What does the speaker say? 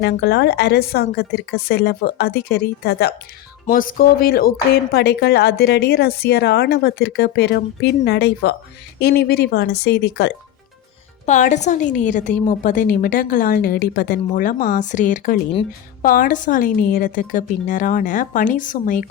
அரசாங்கத்திற்கு செலவு அதிகரித்தது. மொஸ்கோவில் உக்ரைன் படைகள் அதிரடி, ரஷ்ய இராணுவத்திற்கு பெரும் பின்னடைவு. இனி விரிவான செய்திகள். பாடசாலை நேரத்தை 30 நிமிடங்களால் நீடிப்பதன் மூலம் ஆசிரியர்களின் பாடசாலை நேரத்துக்கு பின்னரான பணி சுமை